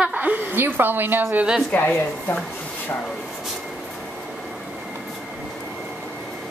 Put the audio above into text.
You probably know who this guy is, don't you, Charlie?